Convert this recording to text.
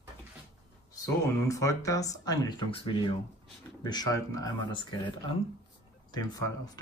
So, nun folgt das Einrichtungsvideo. Wir schalten einmal das Gerät an, in dem Fall auf